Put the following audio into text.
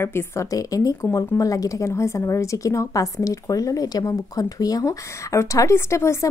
পিছতে এনেই কোমল কোমল লাগি থাকে নহয় জানো বাৰু। যি কি নহওক, 5 মিনিট কৰি ল'লোঁ। এতিয়া মই মুখখন ধুই আহোঁ। আৰু থাৰ্ড ষ্টেপ হৈছে।